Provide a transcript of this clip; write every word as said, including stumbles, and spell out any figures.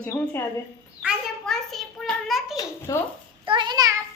શું છે આજે? આજે પોસી પૂનમ નથી. તો? તો એને.